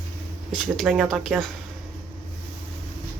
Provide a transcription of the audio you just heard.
Wyświetlenia takie.